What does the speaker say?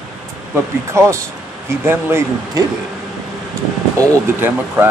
But because he then later did it, all the Democrats.